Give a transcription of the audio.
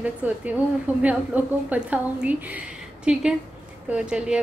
तक सोती हूँ वो मैं आप लोगों को बताऊँगी, ठीक है। तो चलिए।